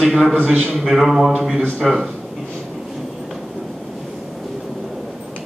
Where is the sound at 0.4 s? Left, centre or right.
Centre.